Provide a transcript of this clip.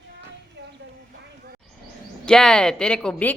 ક્યાં હે તેરે કો?